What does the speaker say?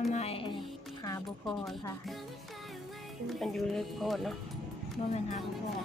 ມາແອບຫາບໍ່ພໍ້ທາງ. ມັນຢູ່ເລິກໂພດເນາະ. ບໍ່ແມ່ນຫາບໍ່ພໍ້.